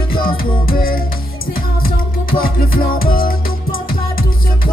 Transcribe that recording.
Dans bonbé, sé ansanm k'on port le flanbo, donc port pa tout se